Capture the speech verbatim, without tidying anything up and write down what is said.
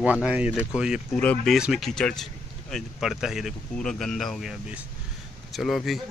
लगवाना है। ये देखो ये पूरा बेस में कीचड़ पड़ता है, ये देखो पूरा गंदा हो गया बेस। चलो अभी।